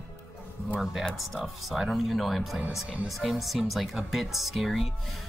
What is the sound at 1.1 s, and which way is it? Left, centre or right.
Speech, centre.